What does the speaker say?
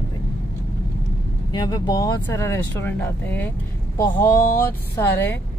यहाँ पे बहुत सारा रेस्टोरेंट आते हैं, बहुत सारे।